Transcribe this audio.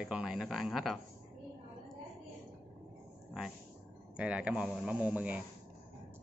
Con này nó có ăn hết không? Đây là cái mồi mình mới mua 10.000.